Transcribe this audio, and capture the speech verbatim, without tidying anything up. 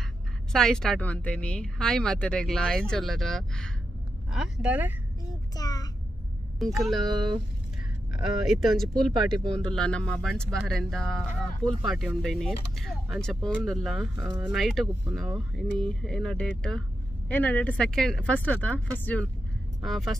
Sai start ಮಾಡ್ತೇನಿ. Hi ಮಾತಾರೆಗ್ಲ ಎಂಚೊಲ್ಲರ ದಾದ uncle ಇತ್ತೆ ಒಂಜಿ ಪೂಲ್ ಪಾರ್ಟಿ ಪೋಂದುಲ್ಲ, ನಮ್ಮ ಬಂಟ್ಸ್ ಬಹರಿಂದ ಪೂಲ್ ಪಾರ್ಟಿ ಉಂಡು ಇನಿ. ಅಂಚ ಪೋಂದುಲ್ಲ, ನೈಟ್ ಗುಪ್ಪು ನಾವು. ಇನಿ ಏನ ಡೇಟ್ ಏನ date second first ಅತಾ, first June first.